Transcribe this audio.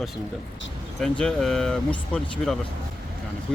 Şimdiden. Bence Muşspor 2-1 alır. Yani bu.